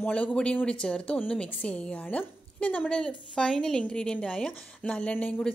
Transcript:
മുളക് പൊടിയും കൂടി ചേർത്ത് ഒന്ന് മിക്സ് ചെയ്യുകയാണ്. ഇനി നമ്മുടെ ഫൈനൽ ഇൻഗ്രീഡിയന്റായ നല്ലെണ്ണയും കൂടി.